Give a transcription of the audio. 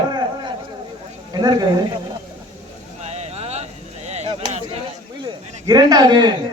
என்ன இருக்கு? இரண்டாவது.